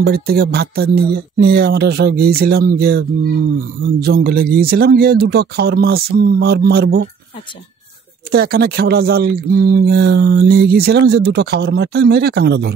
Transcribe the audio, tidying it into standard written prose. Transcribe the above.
বাড়ির থেকে ভাতটা নিয়ে নিয়ে আমরা সব গিয়েছিলাম, গিয়ে জঙ্গলে গিয়েছিলাম, গিয়ে দুটো খাওয়ার মাছ মারবো। আচ্ছা। তো এখানে খেওলা জাল নিয়ে গিয়েছিলাম যে দুটো খাওয়ার মাছটা মেরে কাঁকড়া ধরবো।